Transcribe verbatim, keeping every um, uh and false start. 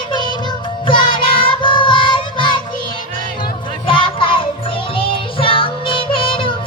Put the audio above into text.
ধেনু চড়াবো আজ বাজিয়ে বেনু, রাখাল ছেলের সঙ্গে ধেনু।